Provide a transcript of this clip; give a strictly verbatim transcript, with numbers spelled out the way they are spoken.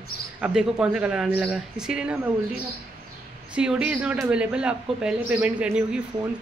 अब देखो कौन सा कलर आने लगा, इसीलिए ना मैं बोल रही ना C O D is not available, आपको पहले पेमेंट करनी होगी फ़ोन।